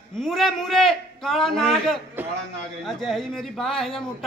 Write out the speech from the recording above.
مورے مورے کالا ناگ۔ کالا ناگ۔ آ جیہی میری بانہہ ہے جاں موٹا۔